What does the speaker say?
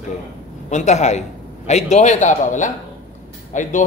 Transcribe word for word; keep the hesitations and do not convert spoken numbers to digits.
¿Cuántas hay? Hay dos etapas, ¿verdad? Hay dos.